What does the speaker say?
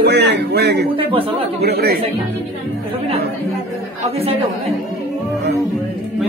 उतै बस ल। अघि साइड।